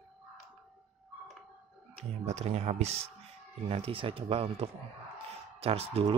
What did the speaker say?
Ya, baterainya habis. Ini nanti saya coba untuk charge dulu.